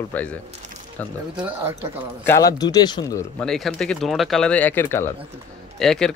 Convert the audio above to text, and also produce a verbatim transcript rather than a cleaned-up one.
প্রাইসে। এর ভিতরে আরেকটা কালার আছে, কালার দুটোই সুন্দর, মানে এখান থেকে দুটোটা কালারে একের কালার, একের।